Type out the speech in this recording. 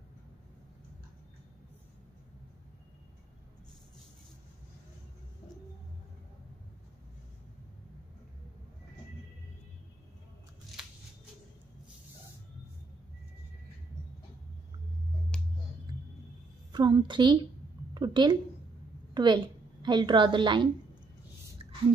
From 3 to till 12 I'll draw the line, and